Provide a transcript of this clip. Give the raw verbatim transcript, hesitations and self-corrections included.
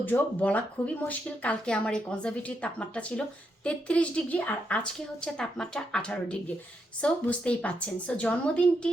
বলা খুবই মুশকিল। কালকে আমার এই কনজারভেটিভ তাপমাত্রা ছিল তেত্রিশ ডিগ্রি, আর আজকে হচ্ছে তাপমাত্রা আঠারো ডিগ্রি। সো বুঝতেই পাচ্ছেন। সো জন্মদিনটি।